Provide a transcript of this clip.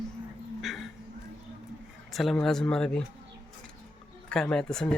चला मग, अजून मला बी काय माहिती संध्या.